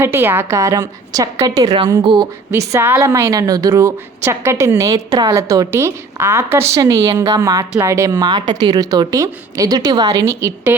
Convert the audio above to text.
చక్కటి ఆకారం, చక్కటి రంగు, విశాలమైన నుదురు, చక్కటి నేత్రాలతోటి ఆకర్షణీయంగా మాట్లాడే మాట తీరుతోటి ఎదుటి వారిని ఇట్టే.